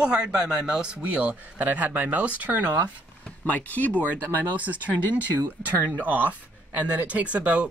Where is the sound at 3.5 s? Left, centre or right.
Left.